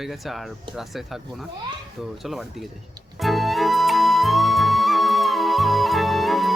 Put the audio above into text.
হয়ে গেছে, আর রাস্তায় থাকবো না, তো চলো বাড়ির দিকে যাই।